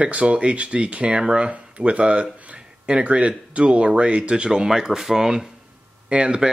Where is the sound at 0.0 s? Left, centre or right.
Right; by 5.5 s centre.